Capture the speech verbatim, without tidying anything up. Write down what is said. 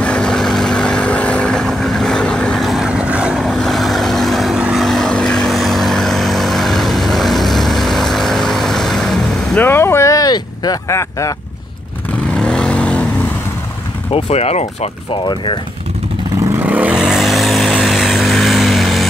No way! Hopefully I don't fucking fall in here.